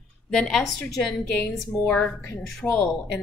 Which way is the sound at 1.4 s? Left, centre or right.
Left.